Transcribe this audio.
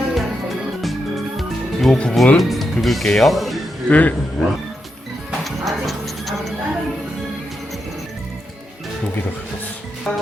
요 부분 긁을게요. 여기다 긁었어.